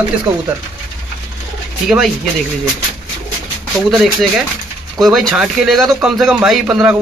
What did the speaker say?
29 कबूतर, ठीक है भाई। ये देख लीजिए कबूतर एक से एक है। कोई भाई छांट के लेगा तो कम से कम भाई 15।